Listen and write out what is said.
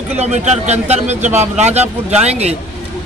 Kilometre के अंतर में जब आप राजापुर जाएंगे।